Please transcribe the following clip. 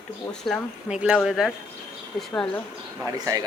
একটু বসলাম, মেঘলা ওয়েদার, বেশ ভালো। ভারী।